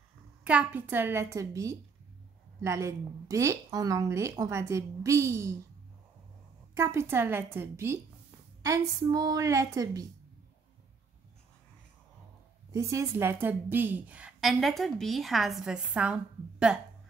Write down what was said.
Capital letter B, la lettre B en anglais, on va dire B. Capital letter B and small letter b. This is letter B. And letter B has the sound B.